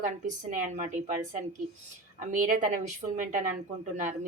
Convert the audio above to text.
కనిపిస్తున్నాయి అన్నమాట ఈ పర్సన్కి. మీరే తన విష్ఫుల్మెంట్ అని అనుకుంటున్నారు.